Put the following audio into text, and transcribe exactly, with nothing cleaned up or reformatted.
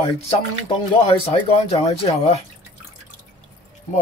係浸凍咗佢，洗乾淨佢之後咧。